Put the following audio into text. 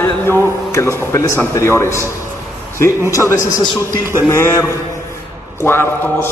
Tamaño que los papeles anteriores, ¿sí? Muchas veces es útil tener cuartos.